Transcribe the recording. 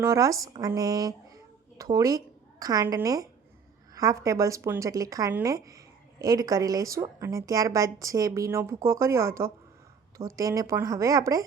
રસ અને થોડી ખાંડને, half table spoon જેટલી ખાંડને એડ કરી લઈશું. અને ત્યારબાદ જે બીનો ભૂકો કર્યો હતો તો તેને પણ હવે આપણે